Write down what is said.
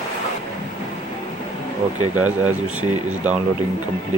Okay guys, as you see, is downloading complete.